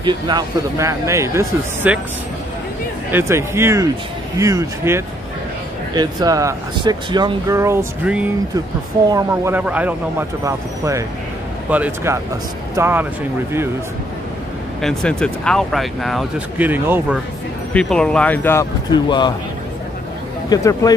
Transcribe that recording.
Getting out for the matinee. This is Six. It's a huge, huge hit. It's six young girls' dream to perform or whatever. I don't know much about the play, but it's got astonishing reviews. And since it's out right now, just getting over, people are lined up to get their play.